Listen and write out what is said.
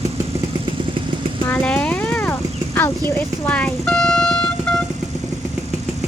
มาแล้ว เอา QSY.